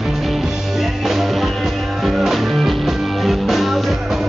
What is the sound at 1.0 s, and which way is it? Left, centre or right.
Music, centre.